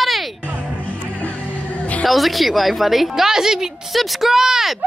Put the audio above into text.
Buddy! That was a cute wave, buddy. Guys, if you subscribe!